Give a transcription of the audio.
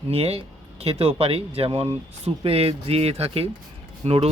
নিয়ে খেতেও পারি, যেমন স্যুপে দিয়ে থাকি, নুডলস।